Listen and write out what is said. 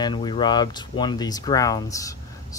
And we robbed one of these grounds.